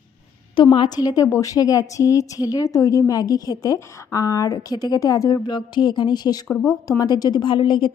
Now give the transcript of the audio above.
তো মা ছেলেতে বসে গেছি ছেলের তৈরি ম্যাগি খেতে। আর খেতে খেতে আজকের ব্লগটি এখানেই শেষ করব। তোমাদের যদি ভালো লেগে